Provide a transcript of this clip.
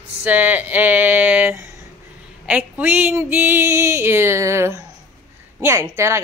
E quindi niente, ragazzi.